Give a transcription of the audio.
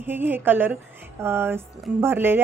हे colour भरलेले.